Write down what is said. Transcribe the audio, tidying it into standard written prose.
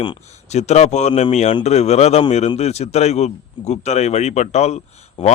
சித்ரா பௌர்ணமி அன்று விரதம் இருந்து சித்திரகுப்தரை வழிபட்டால்.